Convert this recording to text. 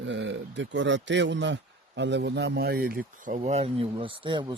Декоративна, але вона має лікувальні властивості.